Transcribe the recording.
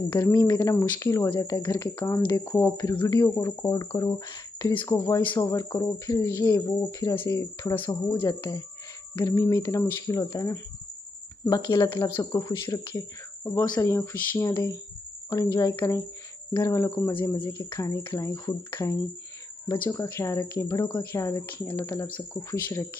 गर्मी में इतना मुश्किल हो जाता है, घर के काम देखो, फिर वीडियो को रिकॉर्ड करो, फिर इसको वॉइस ओवर करो, फिर ये वो, फिर ऐसे थोड़ा सा हो जाता है। गर्मी में इतना मुश्किल होता है ना। बाकी अल्लाह ताला आप सबको खुश रखे और बहुत सारी खुशियाँ दें और इन्जॉय करें। घर वालों को मज़े मज़े के खाने खिलाएँ, ख़ुद खाएँ, बच्चों का ख्याल रखें, बड़ों का ख्याल रखें। अल्लाह ताला आप सबको खुश रखे।